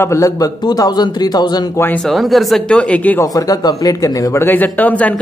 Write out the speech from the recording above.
आप लगभग 2000 3000 coins earn कर सकते हो एक एक ऑफर का कंप्लीट करने में। But guys terms and